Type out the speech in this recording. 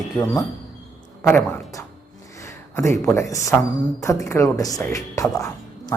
സാധിക്കുമെന്ന് പരമാർത്ഥം. അതേപോലെ സന്തതികളുടെ ശ്രേഷ്ഠത.